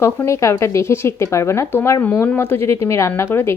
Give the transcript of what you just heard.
কখনোই কারোটা দেখে শিখতে পারবে না। তোমার মন মতো যদি তুমি রান্না করো।